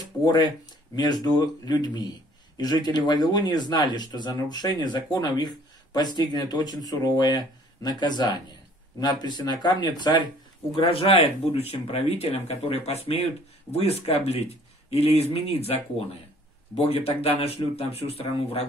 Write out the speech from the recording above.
Споры между людьми. И жители Вавилонии знали, что за нарушение законов их постигнет очень суровое наказание. В надписи на камне царь угрожает будущим правителям, которые посмеют выскоблить или изменить законы. Боги тогда нашлют на всю страну врагов.